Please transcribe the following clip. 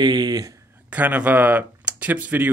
A kind of a tips video.